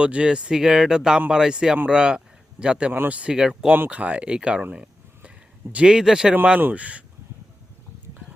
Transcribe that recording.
যে সিগারেটের দাম বাড়াইছি আমরা যাতে মানুষ সিগারেট কম খায়, এই কারণে। যেই দেশের মানুষ